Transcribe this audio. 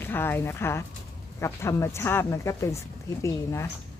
คลายนะคะ กับธรรมชาติมันก็เป็นสิ่งที่ดีนะ